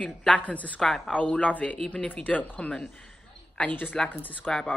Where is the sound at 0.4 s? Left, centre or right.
Left.